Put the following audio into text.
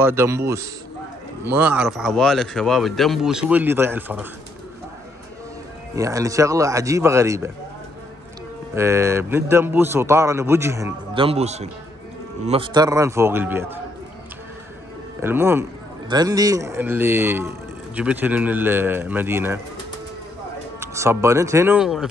دنبوس، ما اعرف عبالك شباب الدنبوس هو اللي يضيع الفرخ، يعني شغله عجيبة غريبة. ابن الدنبوس وطارن بوجهن دنبوسن مفترن فوق البيت. المهم ذني اللي جبتهن من المدينة صبنتهن.